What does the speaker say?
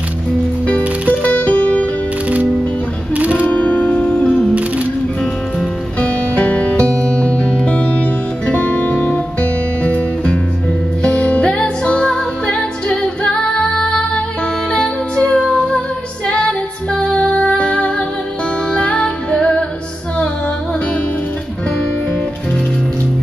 There's a love that's divine, and it's yours and it's mine, like the sun.